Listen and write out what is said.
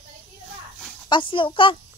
Paslo ka.